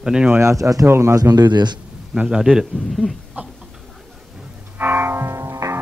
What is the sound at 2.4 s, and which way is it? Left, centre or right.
Speech, centre.